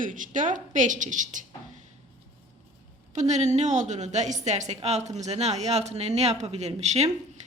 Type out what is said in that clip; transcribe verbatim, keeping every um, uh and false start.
üç, dört, beş çeşit. Bunların ne olduğunu da istersek altımıza ne, altına ne yapabilirmişim?